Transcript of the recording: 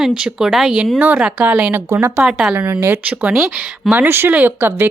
నుంచి కూడా ఎన్నో రకాలైన గుణపాఠాలను నేర్చుకొని మనుషుల యొక్క.